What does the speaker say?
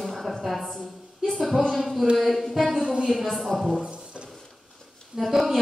Adaptacji. Jest to poziom, który i tak wywołuje w nas opór. Natomiast